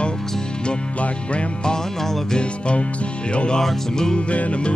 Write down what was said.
Oaks looked like Grandpa and all of his folks. The old ark's a moving, a moving.